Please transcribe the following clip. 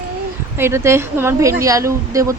এটাতে তোমার ভেন্ডি আলু দেবো।